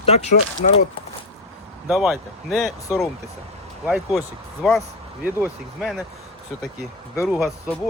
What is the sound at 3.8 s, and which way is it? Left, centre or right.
Speech, centre.